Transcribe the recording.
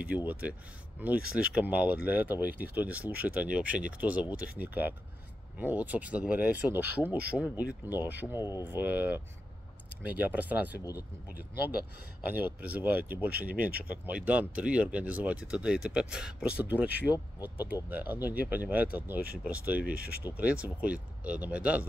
Идиоты. Ну, их слишком мало для этого, их никто не слушает, они вообще никто, зовут их никак. Ну, вот, собственно говоря, и все. Но шуму будет много. Шуму в медиапространстве будет много. Они вот призывают не больше, не меньше, как Майдан 3 организовать и т.д. и т.п. Просто дурачье вот подобное, оно не понимает одной очень простой вещи, что украинцы выходят на Майдан.